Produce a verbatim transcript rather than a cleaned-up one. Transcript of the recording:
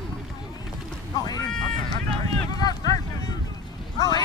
Go, Aiden. Go, Aiden.